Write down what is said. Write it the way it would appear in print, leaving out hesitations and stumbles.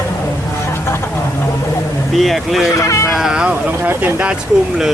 เปียกเลยรองเท้า รองเท้าเจนด้าชุ่มเลย